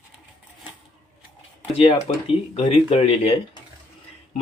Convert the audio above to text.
जे आपण ती घरीच दळलेली आहे.